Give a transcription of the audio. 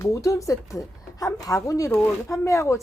모듬 세트 한 바구니로 판매하고.